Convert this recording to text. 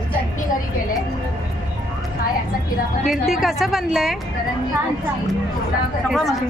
चटणी घरी केले. हा याचा किरा. कीर्ती, कसं बनलंय? करंजी.